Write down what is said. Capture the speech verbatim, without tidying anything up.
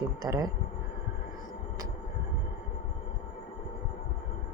ತಿಂತಾರೆ.